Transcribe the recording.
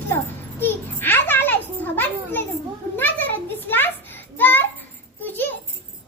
की आज आलायस, थोबाड फुटलंय, पुन्हा जर दिसलास तर तुझी.